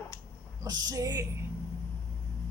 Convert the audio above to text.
Resik.